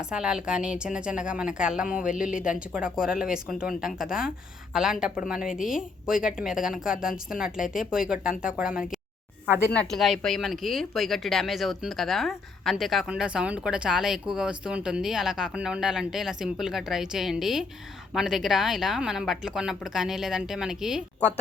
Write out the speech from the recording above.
మసాలాలు కానీ చిన్న చిన్నగా మనకి అల్లము వెల్లుల్లి దంచి కూడా కూరల్లో వేసుకుంటూ ఉంటాం కదా. అలాంటప్పుడు మనం ఇది పొయ్యిగట్టు మీద కనుక దంచుతున్నట్లయితే పొయ్యిగట్టు అంతా కూడా మనకి అదిరినట్లుగా అయిపోయి మనకి పొయ్యిగట్టు డ్యామేజ్ అవుతుంది కదా. అంతేకాకుండా సౌండ్ కూడా చాలా ఎక్కువగా వస్తూ ఉంటుంది. అలా కాకుండా ఉండాలంటే ఇలా సింపుల్గా ట్రై చేయండి. మన దగ్గర ఇలా మనం బట్టలు కొన్నప్పుడు కానీ లేదంటే మనకి కొత్త